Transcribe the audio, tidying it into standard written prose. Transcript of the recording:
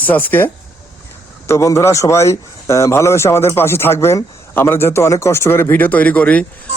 আজকে। তো বন্ধুরা সবাই ভালোবেসে আমাদের পাশে থাকবেন। আমরা যেহেতু অনেক কষ্ট করে ভিডিও তৈরি করি।